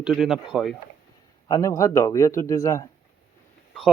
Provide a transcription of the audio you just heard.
Туди напхаю. А не вгадали, я туди запхав.